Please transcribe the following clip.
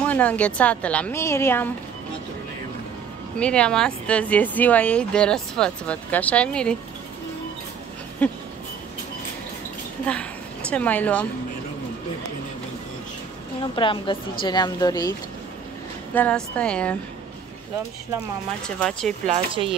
Mână înghețată la Miriam. Miriam, astăzi e ziua ei de răsfăț, văd că așa e, Miri? Da, ce mai luăm? Nu prea am găsit ce ne-am dorit, dar asta e. Luăm și la mama ceva ce-i place.